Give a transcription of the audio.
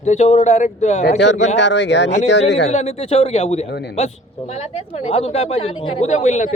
त्याच्यावर डायरेक्ट त्याच्यावर पण कारवाई घ्या आणि याच्यावर बी आणि ज्यांनी दिला नाही त्याच्यावर घ्या उद्या. दोन्ही. बस. मला तेच म्हणायचं. अजून काय पाहिजे? उद्या होईल ना.